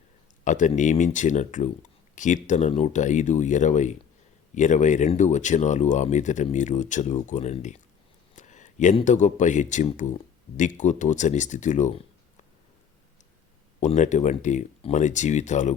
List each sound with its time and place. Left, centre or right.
0.4 s speech: left
13.7 s speech: left